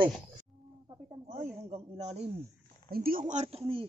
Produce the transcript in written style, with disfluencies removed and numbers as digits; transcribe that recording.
Ay, hanggang ilalim. Ay, hindi ako arto kami.